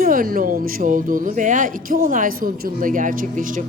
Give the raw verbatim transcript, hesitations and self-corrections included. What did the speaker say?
Yönlü olmuş olduğunu veya iki olay sonucunda gerçekleşecek.